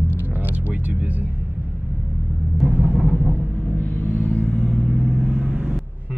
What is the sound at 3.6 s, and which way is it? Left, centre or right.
Vehicle, left.